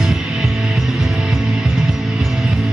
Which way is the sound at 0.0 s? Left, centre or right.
Centre.